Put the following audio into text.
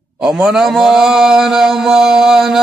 Aman aman aman.